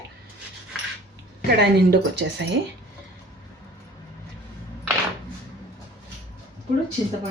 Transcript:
కడాయి నిండుకు వచ్చేసాయి. ఇప్పుడు చింతపండు.